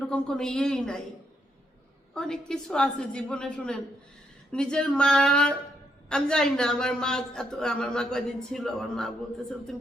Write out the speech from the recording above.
এরকম কোনো ইয়েই নাই। অনেক কিছু আছে জীবনে, শুনেন, নিজের মা, আমি জানি না, আমার মা কয়দিন ছিল, আমার মা বলতেছে তুমি।